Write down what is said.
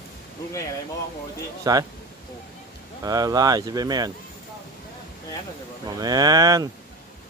ลุงแง่อะไรมองโมจิ ใช่ เออไล่สิไปแม่น แม่น บ่แม่น.